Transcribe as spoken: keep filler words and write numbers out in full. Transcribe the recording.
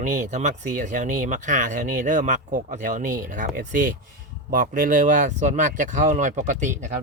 นี้ถ้ามักสี่เอาแถวนี้มักห้าแถวนี้เด้อมักหกเอาแถวนี้นะครับ FC บอกได้เลยว่าส่วนมากจะเข้าหน่อยปกตินะครับ